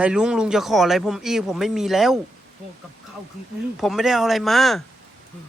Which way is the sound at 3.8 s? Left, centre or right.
Centre.